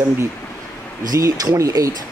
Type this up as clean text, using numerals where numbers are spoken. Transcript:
Z28.